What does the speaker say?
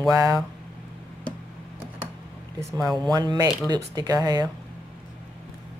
Wow. This is my one MAC lipstick I have.